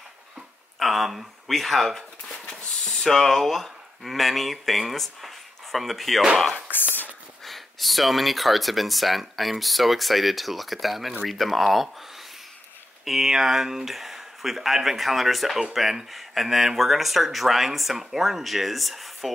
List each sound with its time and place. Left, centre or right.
0.7 s speech: centre
6.7 s a sound: left
7.4 s speech: centre
13.0 s speech: centre